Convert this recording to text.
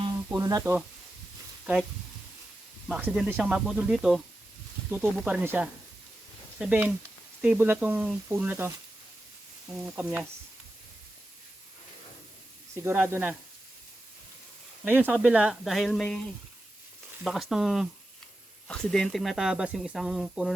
Puno na to, kahit maaksidente siyang maputol dito, tutubo pa rin siya. Sabihin, stable na tong puno na to, itong kamyas. Sigurado na. Ngayon sa kabila, dahil may bakas ng aksidente natabas yung isang puno.